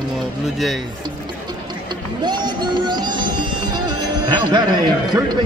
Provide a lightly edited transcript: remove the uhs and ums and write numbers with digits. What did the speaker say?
Blue Jays. Now batting third.